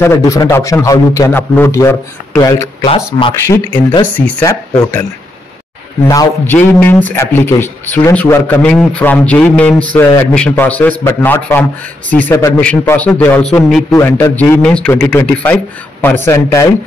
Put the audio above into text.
Are the different options how you can upload your 12th class mark sheet in the CSAB portal. Now JEE Mains application. Students who are coming from JEE Mains admission process but not from CSAB admission process, they also need to enter JEE Mains 2025 percentile.